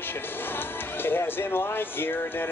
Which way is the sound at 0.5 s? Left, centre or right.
Left.